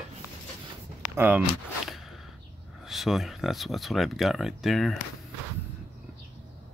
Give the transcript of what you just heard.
So that's what I've got right there.